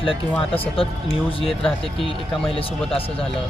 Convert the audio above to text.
किंवा आता सतत न्यूज येत राहते की एका महिलेसोबत असं झालं.